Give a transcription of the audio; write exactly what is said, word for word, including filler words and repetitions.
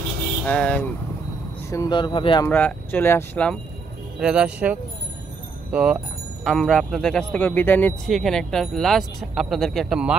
সুন্দরভাবে আমরা চলে আসলাম প্রিয় দর্শক। তো আমরা আপনাদের কাছ থেকে বিদায় নিচ্ছি। এখানে একটা লাস্ট আপনাদেরকে একটা।